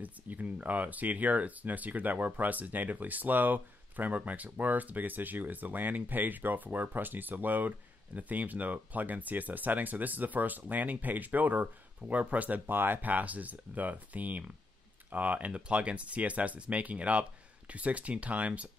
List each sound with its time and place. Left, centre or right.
0.0 s speech: right
12.6 s speech: right
13.0 s speech: right